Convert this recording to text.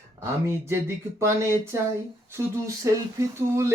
আমি যেদিক পানে চাই শুধু সেলফি তুলে।